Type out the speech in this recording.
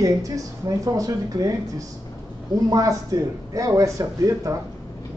Clientes, né, informações de clientes, o master é o SAP, tá?